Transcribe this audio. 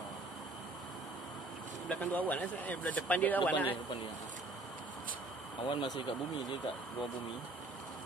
Belakang tu awan lah. Eh, belah depan dia awan lah. Depan dia. Awan masih kat bumi, dia kat luar bumi.